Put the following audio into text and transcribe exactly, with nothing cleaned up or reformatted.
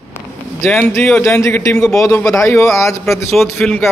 जयंत जी और जयंत जी की टीम को बहुत बहुत बधाई हो। आज प्रतिशोध फिल्म का।